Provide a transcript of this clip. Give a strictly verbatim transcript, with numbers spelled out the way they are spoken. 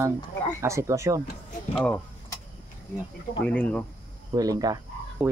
ah, sitwasyon? Oo. Willing ko. Willing ka.